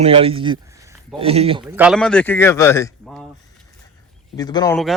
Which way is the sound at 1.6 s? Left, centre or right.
Centre.